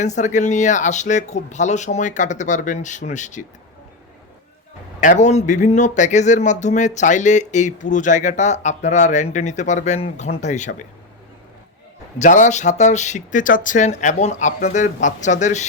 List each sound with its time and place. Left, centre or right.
0.0 s speech: left
4.9 s a man's voice: left
12.2 s a man's voice: left